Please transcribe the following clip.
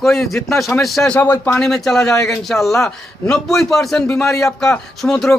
कोई जितना समस्या है सब वही पानी में चला जाएगा इंशाअल्लाह। 90% बीमारी आपका समुद्र।